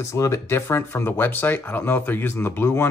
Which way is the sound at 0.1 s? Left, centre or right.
Left.